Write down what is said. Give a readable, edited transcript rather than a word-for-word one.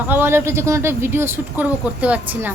সকালবেলা উঠে যে কোনো একটা ভিডিও শ্যুট করবো, করতে পারছি না।